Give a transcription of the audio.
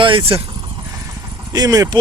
І ми.